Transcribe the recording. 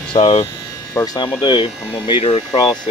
So first thing I'm gonna do, I'm gonna meter across.